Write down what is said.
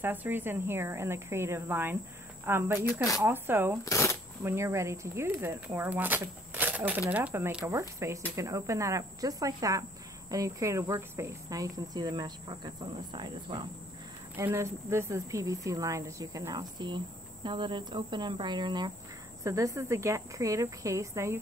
Accessories in here in the Creative line, but you can also, when you're ready to use it or want to open it up and make a workspace, you can open that up just like that, and you create a workspace. Now you can see the mesh pockets on the side as well. And this is PVC lined, as you can now see, now that it's open and brighter in there. So this is the Get Creative case. Now you